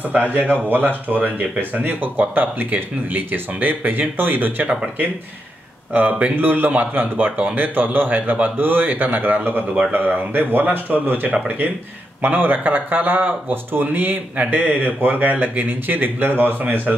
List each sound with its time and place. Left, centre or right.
0.4 s speech: right
5.9 s speech: right
6.3 s speech: right